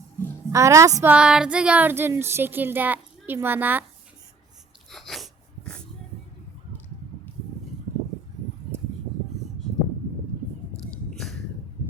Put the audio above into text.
Aras bağırdı gördüğünüz şekilde İman'a.